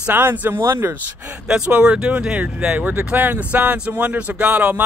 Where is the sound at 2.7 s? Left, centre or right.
Right.